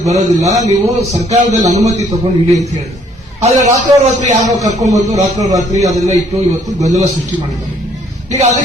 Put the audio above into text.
ಬರೋದಿಲ್ಲ, ನೀವು ಸರ್ಕಾರದಲ್ಲಿ ಅನುಮತಿ ತಗೊಂಡು ಇಡಿ ಅಂತ ಹೇಳಿದ್ರು. ಆದ್ರೆ ರಾತ್ರೋರಾತ್ರಿ ಯಾರೋ ಕರ್ಕೊಂಡ್ಬಂದು ರಾತ್ರೋರಾತ್ರಿ ಅದನ್ನ ಇಟ್ಟು ಇವತ್ತು ಗೊಂದಲ ಸೃಷ್ಟಿ ಮಾಡಿದ್ದಾರೆ. ಈಗ ಅದಕ್ಕೆ.